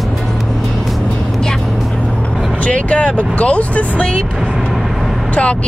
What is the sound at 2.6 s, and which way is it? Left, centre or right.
Speech, left.